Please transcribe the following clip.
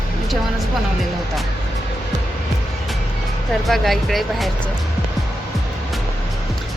जेवणच बनवलेलं होतं. तर बघा इकडे बाहेरचं.